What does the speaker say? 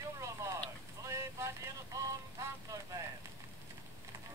Funeral March, played by the Unison Concert Band.